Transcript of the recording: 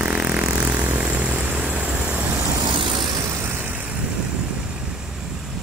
(no speech)